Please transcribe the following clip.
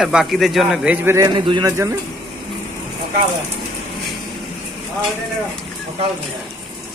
আর বাকিদের জন্য ভেজ বিরিয়ানি দুজনের জন্য।